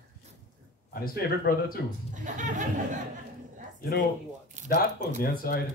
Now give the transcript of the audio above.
And his favorite brother too. You know, Dad pulled me aside.